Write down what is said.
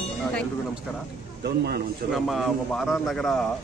ಎಲ್ರಿಗೂ ನಮಸ್ಕಾರ. ನಮ್ಮ RR ನಗರ.